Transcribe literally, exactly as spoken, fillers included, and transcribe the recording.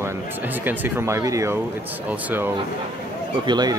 And as you can see from my video, it's also populated.